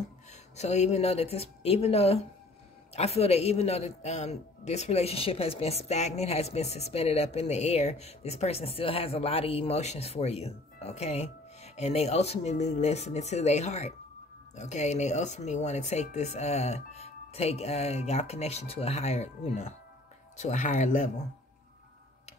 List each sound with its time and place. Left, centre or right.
0.6 s a man's voice: left